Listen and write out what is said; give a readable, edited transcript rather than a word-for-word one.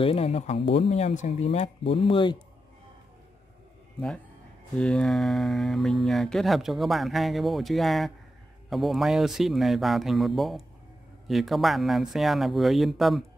Dưới này nó khoảng 45 cm, 40. Đấy. Thì mình kết hợp cho các bạn hai cái bộ chữ A và bộ Mayer xịn này vào thành một bộ. Thì các bạn làm xe là vừa yên tâm.